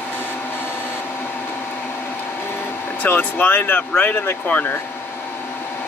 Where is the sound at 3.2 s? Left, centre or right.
Left.